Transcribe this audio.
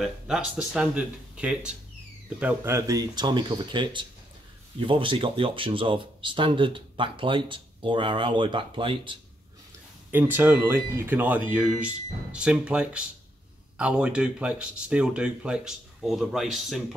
That's the standard kit, the belt, the timing cover kit. You've obviously got the options of standard backplate or our alloy backplate. Internally, you can either use Simplex, alloy duplex, steel duplex, or the race Simplex.